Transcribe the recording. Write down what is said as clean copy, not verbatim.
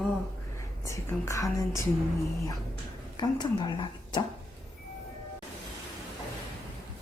지금 가는 중이에요. 깜짝 놀라겠죠?